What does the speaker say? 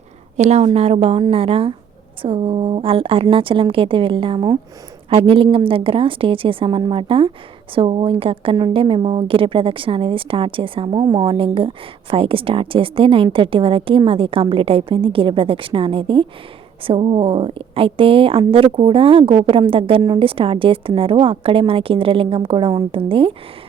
ఎలా ఉన్నారు? బాగున్నారా? సో అరుణాచలంకి అయితే వెళ్ళాము. అగ్నిలింగం దగ్గర స్టే చేసామన్నమాట. సో ఇంకా అక్కడ నుండే మేము గిరి ప్రదక్షిణ అనేది స్టార్ట్ చేసాము. మార్నింగ్ 5కి స్టార్ట్ చేస్తే 9:30 వరకు మాది కంప్లీట్ అయిపోయింది గిరి ప్రదక్షిణ అనేది. సో అయితే అందరూ కూడా గోపురం దగ్గర నుండి స్టార్ట్ చేస్తున్నారు. అక్కడే మనకి ఇంద్రలింగం కూడా ఉంటుంది.